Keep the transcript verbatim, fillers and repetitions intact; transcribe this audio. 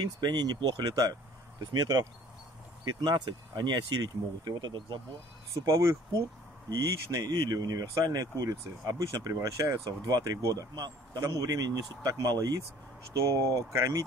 Принципе, они неплохо летают. То есть метров пятнадцать они осилить могут. И вот этот забор суповых кур, яичные или универсальные курицы, обычно превращаются в два-три года. К тому времени несут так мало яиц, что кормить